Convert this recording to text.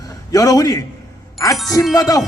여러분이 아침마다.